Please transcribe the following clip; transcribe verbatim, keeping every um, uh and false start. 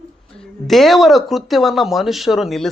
ದೇವರ ಕೃತ್ಯವನ್ನು ಮನುಷ್ಯರು ನಿಲ್ಲಿಸ.